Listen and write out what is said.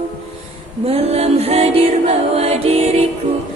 Malam hadir bawa diriku.